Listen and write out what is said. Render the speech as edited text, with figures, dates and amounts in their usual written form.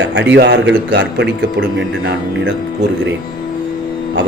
அடியார்களுக்கு அர்ப்பணிக்கப்படும் என்று நான் உன்னிடம் கூறுகிறேன்.